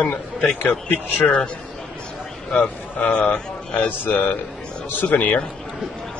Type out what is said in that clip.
Take a picture of as a souvenir.